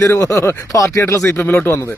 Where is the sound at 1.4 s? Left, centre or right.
Left.